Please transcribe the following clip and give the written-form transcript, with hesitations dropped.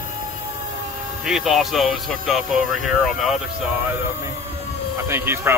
Keith also is hooked up over here on the other side of me. I think he's probably